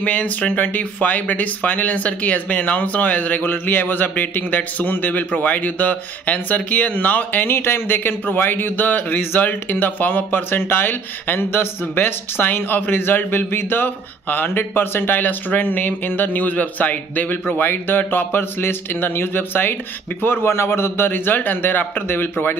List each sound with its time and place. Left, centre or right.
0.0 s speech: left
7.4 s a man's voice: left